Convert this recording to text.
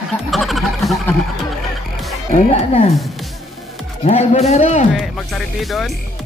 Wala na. Ay, Bolero. Magsariti doon.